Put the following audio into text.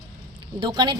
দোকানে।